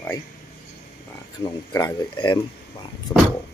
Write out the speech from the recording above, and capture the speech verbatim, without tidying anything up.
ហើយបាទក្នុងក្រៅឲ្យអែមបាទសម្បក។